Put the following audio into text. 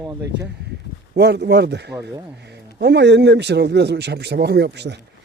Zamandayken Vardı. Vardı ha. Ama yenilemişler herhalde, biraz şey yapmışlar, bakım yapmışlar.